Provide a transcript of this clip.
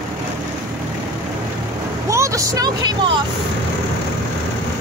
Whoa, the snow came off!